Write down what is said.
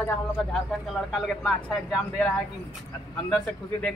हम लोग का झारखंड का लड़का लोग इतना अच्छा एग्जाम दे रहा है कि अंदर से खुशी देख।